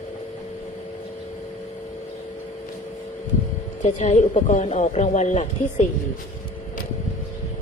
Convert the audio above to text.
จะใช้อุปกรณ์ออกรางวัลหลักที่สี่